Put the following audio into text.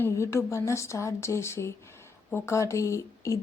YouTube అన్న start చేసి ఒకటి.